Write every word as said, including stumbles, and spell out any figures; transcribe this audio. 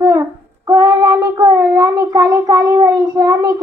कोयल रानी कोयल रानी काली काली बड़ी सयानी।